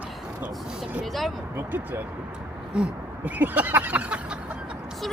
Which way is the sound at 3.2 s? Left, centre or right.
Right.